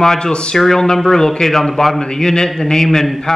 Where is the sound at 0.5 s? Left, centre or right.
Centre.